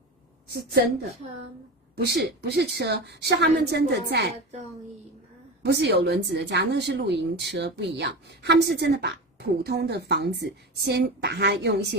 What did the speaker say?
是真的。车吗？不是，不是车，是他们真的在。不是有轮子的家，那是露营车，不一样。他们是真的把普通的房子先把它用一些。